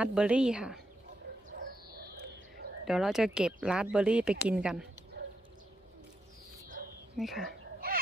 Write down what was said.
สเบอร์รี่ค่ะ เดี๋ยวเราจะเก็บราสเบอร์รี่ไปกินกัน นี่ค่ะ